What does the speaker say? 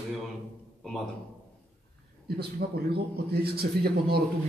Δύο ομάδων. Είπες πριν από λίγο ότι έχεις ξεφύγει από τον όρο του.